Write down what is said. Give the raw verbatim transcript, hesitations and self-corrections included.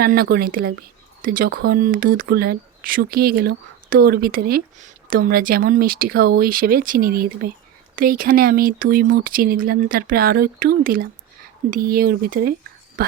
রান্না করে নিতে লাগবে। তো যখন দুধগুলো শুকিয়ে গেল, তো ওর ভিতরে তোমরা যেমন মিষ্টি খাও ওই হিসেবে চিনি দিয়ে দেবে। তো এইখানে আমি দুই মুঠ চিনি দিলাম, তারপরে আরও একটু দিলাম, দিয়ে ওর ভিতরে।